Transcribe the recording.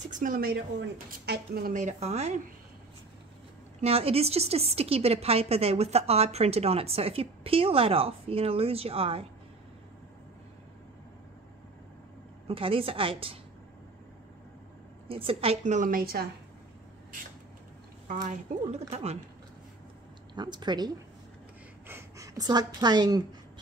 6mm or an 8mm eye. Now it is just a sticky bit of paper there with the eye printed on it. So if you peel that off, you're going to lose your eye. Okay, these are 8. It's an 8mm eye. Oh, look at that one. That one's pretty. It's like playing